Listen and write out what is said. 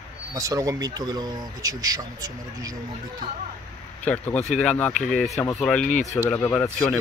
Ma sono convinto che ci riusciamo, insomma, a raggiungere un obiettivo. Certo, considerando anche che siamo solo all'inizio della preparazione,